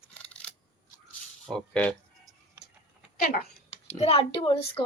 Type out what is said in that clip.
Okay. കണ്ടോ, ഇതൊരു അടിപൊളി.